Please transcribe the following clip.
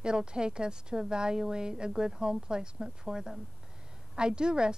it'll take us to evaluate a good home placement for them. I do rest.